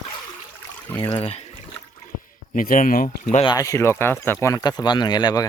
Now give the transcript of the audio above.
हे बघा मित्रांनो, बघा अशी लोक असतात. कोण कसं बांधून गेलाय बघा.